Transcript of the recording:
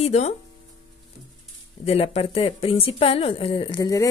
De la parte principal, del derecho.